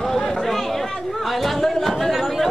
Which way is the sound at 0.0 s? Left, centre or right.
Centre.